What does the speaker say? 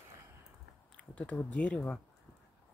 Вот это вот дерево.